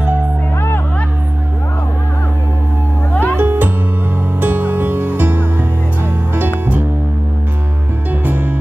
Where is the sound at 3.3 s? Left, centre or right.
Right.